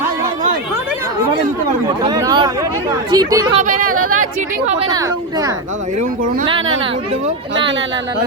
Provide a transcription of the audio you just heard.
Cheating হবে না দাদা, চিটিং হবে না। দাদা, এরকম করো না। না না না না না না না।